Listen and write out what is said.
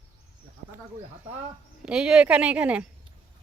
এই যে এখানে এখানে।